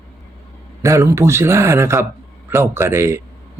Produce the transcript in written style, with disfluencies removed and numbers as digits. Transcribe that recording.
ด้านหลวงปู่ศิลานะครับ เราก็ได้